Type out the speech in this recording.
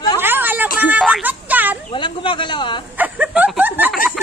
Ay, walang mga kagat dyan. Walang gumagalaw ah.